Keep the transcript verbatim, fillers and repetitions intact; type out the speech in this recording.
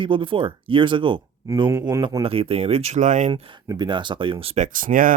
People before, years ago. Nung una kong nakita yung Ridgeline, na binasa ko yung specs niya,